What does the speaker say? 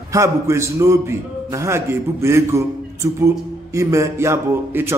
Ha bụkwa n'obi na ha ga-ebuba ego tupu ime ya bụ ịchọ.